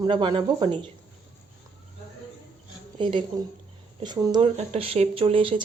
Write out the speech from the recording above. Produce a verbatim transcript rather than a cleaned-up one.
আমরা বানাবো পনির। এই দেখুন, সুন্দর একটা শেপ চলে এসেছে।